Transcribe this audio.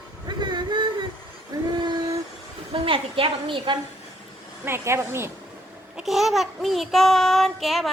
เบิ่งแม่สิแกะบักหมี่ก่อน แม่แกะบักหมี่ แกะบักหมี่ก่อน แกะบั